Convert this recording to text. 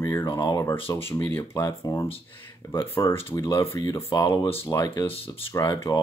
Premiered on all of our social media platforms. But first, we'd love for you to follow us, like us, subscribe to all.